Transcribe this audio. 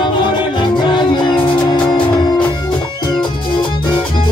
Amor en la calle.